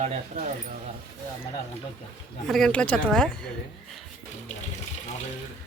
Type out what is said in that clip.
మళ్ళీ అరగంటలో వచ్చేస్తావా? అరగంటలో వచ్చేస్తావా?